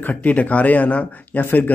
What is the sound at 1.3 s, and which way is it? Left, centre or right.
Speech, left.